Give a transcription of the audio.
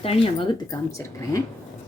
தனியாக வகுத்து காமிச்சிருக்கிறேன்.